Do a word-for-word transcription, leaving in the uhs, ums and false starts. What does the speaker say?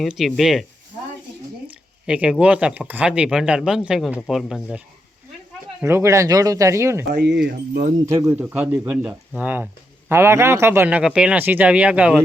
હતી બે એ કે ગોતા ખાદી ભંડાર બંધ થઈ ગયું તો પોરબંદર લુગડા જોડું તાર રહ્યું ને. હા, એ બંધ થઈ ગયું તો ખાદી ભંડાર. હા, આવા કાં ખબર ના કે પેલા સીધા વ્યાગા.